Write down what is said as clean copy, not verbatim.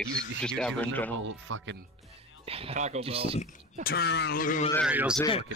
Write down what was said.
Just ever in general. Fucking Taco Bell. Turn around and look over there, you'll see it.